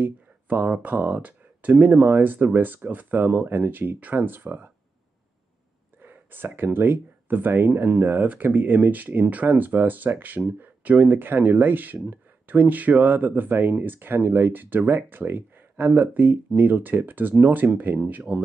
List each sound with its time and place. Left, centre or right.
0.0 s speech: right
6.0 s speech: right